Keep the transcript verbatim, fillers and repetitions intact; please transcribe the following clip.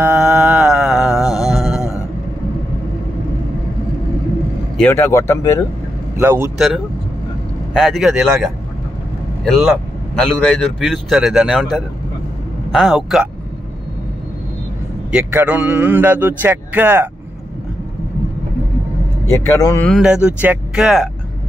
ఏమిటా గొట్టం పేరు? ఇలా ఊతారు. అది కాదు, ఇలాగా ఇలా నలుగురు ఐదుగురు పీలుస్తారు, దాన్ని ఏమంటారు? ఉక్క. ఎక్కడుండదు చెక్క, ఎక్కడుండదు చెక్క.